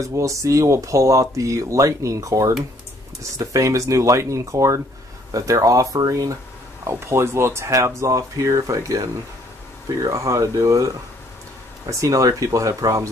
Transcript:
As we'll see, we'll pull out the lightning cord. This is the famous new lightning cord that they're offering. I'll pull these little tabs off here if I can figure out how to do it. I've seen other people have problems.